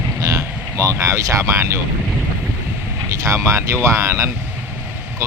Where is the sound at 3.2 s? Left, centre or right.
Right.